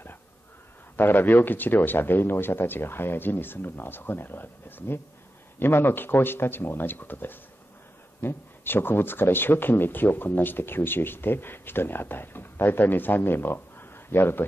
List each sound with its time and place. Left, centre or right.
0.9 s speech: left